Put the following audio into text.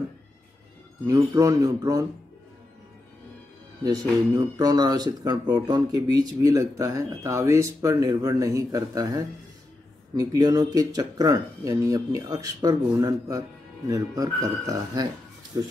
Neutron neutron, जैसे neutron और आवेशित कण प्रोटॉन के बीच भी लगता है, अतः आवेश पर निर्भर नहीं करता है, न्यूक्लियनों के चक्रण यानी अपनी अक्ष पर घूर्णन पर निर्भर करता है।